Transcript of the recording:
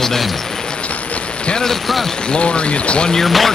Damage. Canada Trust lowering its one-year mortgage.